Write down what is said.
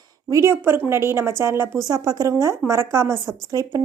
வீடியோக்கு போகிறதுக்கு முன்னாடி நம்ம சேனலை புதுசாக பார்க்குறவங்க மறக்காமல் சப்ஸ்கிரைப் பண்ணி.